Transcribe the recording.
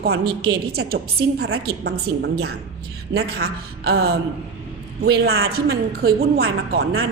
กรมีเกณฑ์ที่จะจบสิ้นภารกิจบางสิ่งบางอย่างนะคะ เวลาที่มันเคยวุ่นวายมาก่อนหน้า